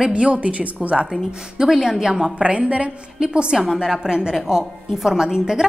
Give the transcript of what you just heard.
Prebiotici, scusatemi, dove li andiamo a prendere? Li possiamo andare a prendere o in forma di integrazione.